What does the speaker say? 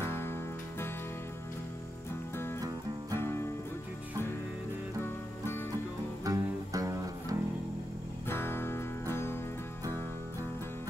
Would you trade it all to go with your fear?